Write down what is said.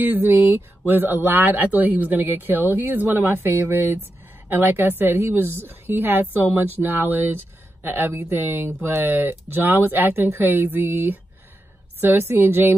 Me, was alive, I thought he was gonna get killed. He is one of my favorites. And like I said, he had so much knowledge and everything, but Jon was acting crazy. Cersei and Jaime.